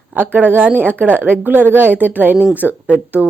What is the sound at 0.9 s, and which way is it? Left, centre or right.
A woman's voice, right.